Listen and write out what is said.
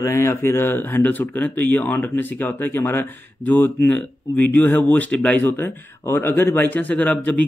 रहे हैं या फिर हैंडल शूट कर रहे हैं, तो ये ऑन रखने से क्या होता है कि हमारा जो वीडियो है वो स्टेबलाइज होता है। और अगर बाई चांस अगर आप जब भी